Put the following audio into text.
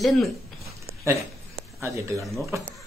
ആദ്യമായിട്ട് കാണുന്നു.